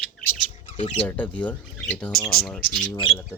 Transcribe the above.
এই পেয়ারটা ভিউয়ার, এটা আমার নিউ অ্যাডাল একটা।